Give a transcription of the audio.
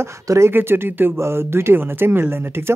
तर एकैचोटि त्यो दुइटै हुन चाहिँ मिल्दैन, ठिक छ।